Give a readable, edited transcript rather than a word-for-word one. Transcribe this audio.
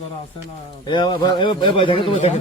এ ভাই, দেখেন তো, দেখেন।